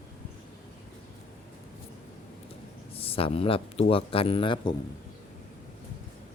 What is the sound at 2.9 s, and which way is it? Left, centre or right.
Speech, left.